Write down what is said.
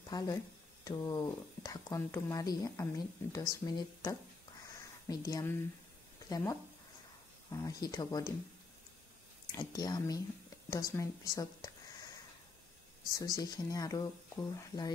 ভাল হয়। তো ঢাকনটো মাৰি আমি 10 মিনিট তাক মিডিয়াম ফ্লেমত হিট হ'ব দিম। এতিয়া আমি 10 মিনিট পিছত চুজিখিনি আৰু লাৰি।